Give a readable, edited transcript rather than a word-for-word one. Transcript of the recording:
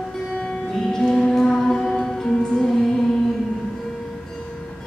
We cannot contain.